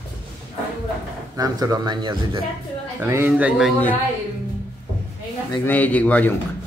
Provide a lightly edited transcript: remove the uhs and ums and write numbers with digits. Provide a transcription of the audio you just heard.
Nem tudom, mennyi az idő. De mindegy, mennyi. Még 4-ig vagyunk.